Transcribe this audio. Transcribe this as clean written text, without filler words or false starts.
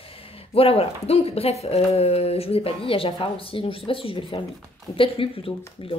Voilà, voilà. Donc, bref, je vous ai pas dit, il y a Jafar aussi. Donc, je sais pas si je vais le faire lui. Ou peut-être lui plutôt. Lui, il est